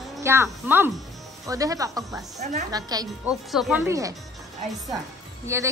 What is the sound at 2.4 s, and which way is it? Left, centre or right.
Speech, right.